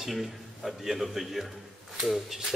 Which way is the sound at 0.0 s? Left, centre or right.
Centre.